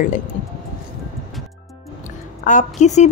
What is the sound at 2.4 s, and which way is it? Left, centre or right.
Speech, left.